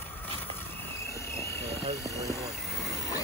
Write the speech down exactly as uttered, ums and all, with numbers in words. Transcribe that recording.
Uh, how's the one?